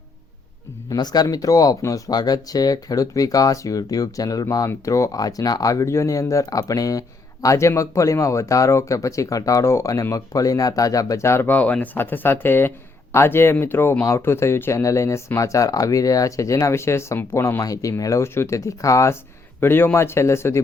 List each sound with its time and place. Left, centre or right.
0.9 s speech: left
2.0 s speech: left
11.3 s speech: left
11.5 s speech: left
17.6 s speech: left
19.5 s speech: left